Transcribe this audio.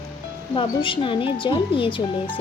বাবুর স্নানের জল নিয়ে চলে এসেছি।